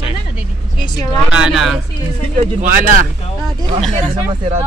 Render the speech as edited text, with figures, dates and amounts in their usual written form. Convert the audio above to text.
Wala na. Kuha na.